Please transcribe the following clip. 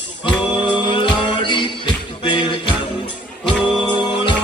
Oh Lordy, pick a bale of cotton. Oh.